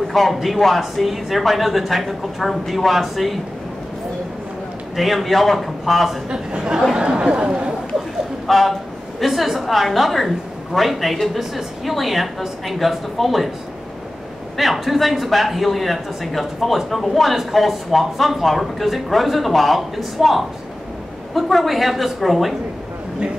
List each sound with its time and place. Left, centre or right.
0.1 s a man's voice: centre
4.9 s a man's voice: centre
7.0 s speech: right
8.5 s a man's voice: centre
14.6 s a man's voice: centre